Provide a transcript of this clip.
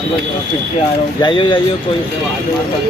जाइए जाइए कोई।